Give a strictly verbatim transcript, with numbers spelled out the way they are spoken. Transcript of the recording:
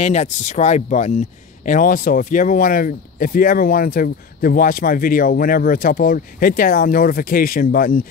And that subscribe button. And also, if you ever wanna, if you ever wanted to, to watch my video whenever it's uploaded, hit that um, notification button.